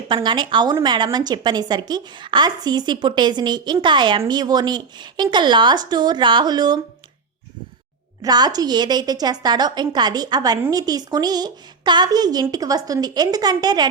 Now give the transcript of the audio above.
చెప్పనగానే అవును మేడం అని చెప్పనేసరికి ఆ సీసీ ఫుటేజ్ని ఇంకా ఆ ఎంఈఓని ఇంకా లాస్ట్ రాహులు రాజు ఏదైతే చేస్తాడో ఇంకా అది అవన్నీ తీసుకుని కావ్య ఇంటికి వస్తుంది. ఎందుకంటే రెడ్